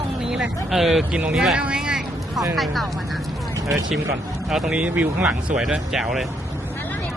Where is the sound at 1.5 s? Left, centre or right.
Centre.